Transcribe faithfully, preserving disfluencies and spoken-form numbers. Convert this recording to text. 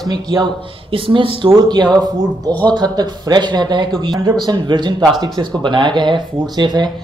इसमें किया इसमें स्टोर किया हुआ फूड बहुत हद तक फ्रेश रहता है क्योंकि hundred percent virgin plastic से इसको बनाया गया है, फूड सेफ है।